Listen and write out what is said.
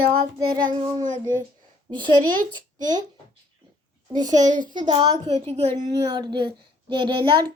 Cevap veren olmadı. Dışarıya çıktı. Dışarısı daha kötü görünüyordu. Dereler.